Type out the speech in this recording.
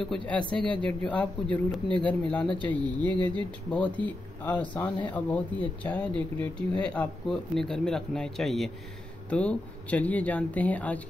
कुछ ऐसे गैजेट जो आपको ज़रूर अपने घर में लाना चाहिए। ये गैजेट बहुत ही आसान है और बहुत ही अच्छा है, डेकोरेटिव है, आपको अपने घर में रखना चाहिए। तो चलिए जानते हैं आज।